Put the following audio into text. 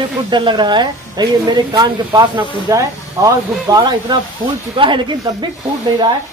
कुछ डर लग रहा है कहीं ये मेरे कान के पास ना फूट जाए। और गुब्बारा इतना फूल चुका है लेकिन तब भी फूट नहीं रहा है।